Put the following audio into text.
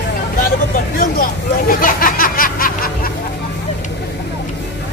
Nggak ada beban, dia enggak.